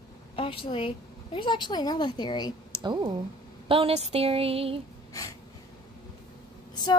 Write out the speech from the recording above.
Actually, there's actually another theory. Oh, bonus theory. So,